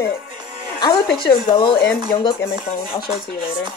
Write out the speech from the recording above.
I have a picture of Zelo and Yongguk in my phone. I'll show it to you later.